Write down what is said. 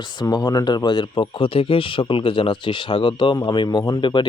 মোহন এন্টারপ্রাইজের পক্ষ থেকে সকলকে জানাচ্ছি স্বাগতম। আমি মোহন ব্যাপারী।